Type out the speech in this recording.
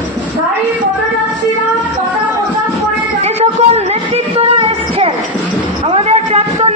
নারী পদযাত্রীরা সাদা পোশাক পরে যে সকল নেতৃত্বরা এসছেন, আমাদের প্রাক্তন।